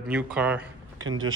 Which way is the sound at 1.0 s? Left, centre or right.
Right.